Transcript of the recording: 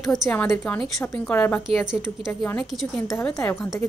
হচ্ছে আমাদেরকে অনেক শপিং করার বাকি আছে, টুকিটাকি অনেক কিছু কিনতে হবে, তাই ওখান থেকে।